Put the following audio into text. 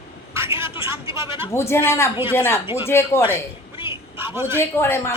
আখেরাতেও শান্তি পাবে না, বুঝে না, না বুঝে না, বুঝে করে, বুঝে করে।